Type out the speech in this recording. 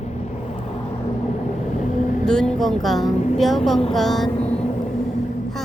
눈 건강, 뼈 건강.